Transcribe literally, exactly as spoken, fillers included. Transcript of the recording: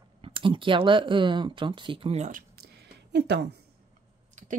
em que ela, pronto, fique melhor. Então,